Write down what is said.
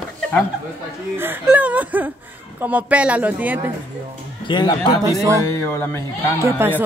¿Ah? Como pela los dientes. ¿Quién? La Pati, pues, o la mexicana. ¿Qué pasó?